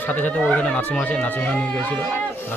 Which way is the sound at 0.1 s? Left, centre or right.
Centre.